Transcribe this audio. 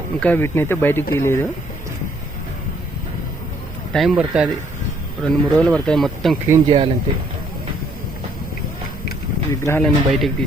ఇంకా వీటిని అయితే బయటికి తీయలేదు. టైం పడుతుంది, 2-3 రోజులు పడుతుంది మొత్తం క్లీన్ చేయాలంటే విగ్రహాలను బయటికి తీసి.